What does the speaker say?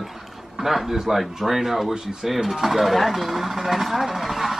Not just like drain out what she's saying, but you gotta. I do, because I'm tired of her.